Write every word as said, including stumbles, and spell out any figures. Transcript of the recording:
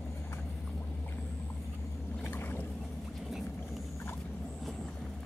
(no speech)